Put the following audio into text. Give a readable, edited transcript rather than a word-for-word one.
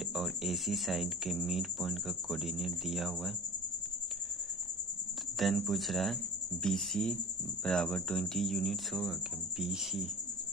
और AC side के mid point का कोऑर्डिनेट दिया हुआ है। Then पूछ रहा है BC बराबर 20 यूनिट्स होगा क्या, BC।